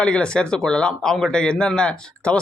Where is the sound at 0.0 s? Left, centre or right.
Centre.